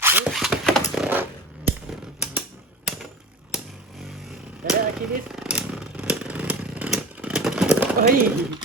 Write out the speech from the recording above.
เดี๋ยวอาคิลิส เฮ้ย